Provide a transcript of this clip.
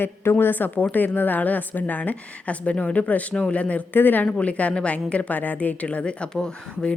ഏറ്റവും കൂടുതൽ സപ്പോർട്ട് തരുന്നത് ആൾ ഹസ്ബൻഡാണ്. ഹസ്ബൻഡിന് ഒരു പ്രശ്നവുമില്ല. നിർത്തിയതിലാണ് പുള്ളിക്കാരന് ഭയങ്കര പരാതിയായിട്ടുള്ളത്. അപ്പോൾ.